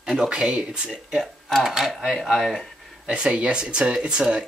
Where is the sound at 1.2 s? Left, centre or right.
Centre.